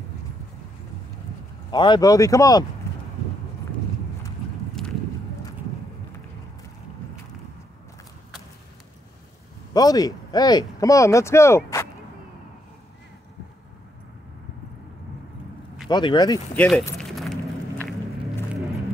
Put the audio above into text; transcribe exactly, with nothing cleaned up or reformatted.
All right, Bodhi, come on. Bodhi, hey, come on, let's go. Bodhi, ready? Get it.